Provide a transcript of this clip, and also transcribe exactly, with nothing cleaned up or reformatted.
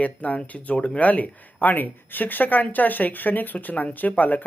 प्रयत्नांची जोड मिळाली आणि शिक्षकांच्या शैक्षणिक सूचनांचे पालकांनी.